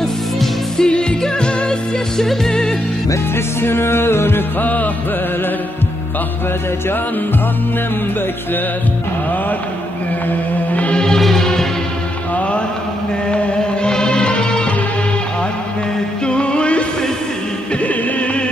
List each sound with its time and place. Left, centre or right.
0.7 s music: left
2.1 s music: centre
4.6 s music: left
10.9 s music: left
11.1 s music: centre
13.6 s music: left
16.3 s music: left